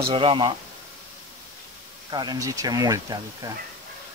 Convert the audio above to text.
Rama care îmi zice multe, adică.